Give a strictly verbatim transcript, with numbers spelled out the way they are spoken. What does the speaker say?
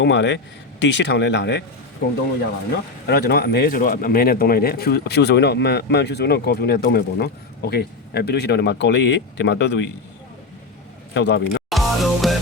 သုံးပါလေ T ရှစ်ထောင်လဲလာတယ်အကုန်သုံးလို့ရပါတယ်နော်အဲ့တော့ကျွန်တော်အမဲဆိုတော့အမဲနဲ့သုံးလိုက်တယ်အဖြူအဖြူဆိုရင်တော့အမှန်အမှန်ဖြူဆိုရင်တော့ကော်ဖြူနဲ့သုံးမယ်ပေါ့နော်။ Okay အဲပြီးလို့ရှိရင်တော့ဒီမှာကော်လေးဒီမှာတော့သူရောက်သွားပြီနော်။